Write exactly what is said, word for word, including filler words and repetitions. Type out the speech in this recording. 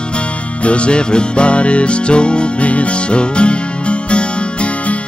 'Cause everybody's told me so.